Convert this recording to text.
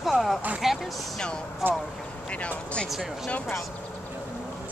On campus? No. Oh, okay. I don't. Thanks very much. No problem.